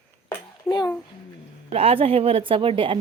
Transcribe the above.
म्याव. तर आज आहे वरदचा बर्थडे आणि.